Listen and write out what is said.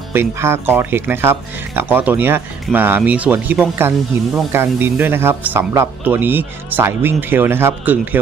เป็นผ้ากอเทคนะครับแล้วก็ตัวนี้มามีส่วนที่ป้องกันหินป้องกันดินด้วยนะครับสำหรับตัวนี้สายวิ่ง trail นะครับกึ่ง trail